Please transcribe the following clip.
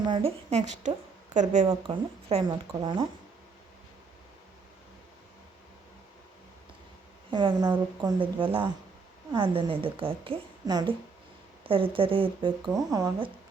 ಮಾಡಿ ನೆಕ್ಸ್ಟು ಕರಿಬೇವು ಹಾಕ್ಕೊಂಡು ಫ್ರೈ ಮಾಡ್ಕೊಳ್ಳೋಣ. ಇವಾಗ ನಾವು ರುಬ್ಕೊಂಡಿದ್ವಲ್ಲ ಅದನ್ನು ಇದಕ್ಕೆ ಹಾಕಿ ನೋಡಿ, ತರಿ ತರಿ ಇರಬೇಕು, ಆವಾಗ.